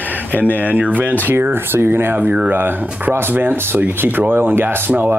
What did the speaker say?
And then your vent here, so you're gonna have your cross vents, so you keep your oil and gas smell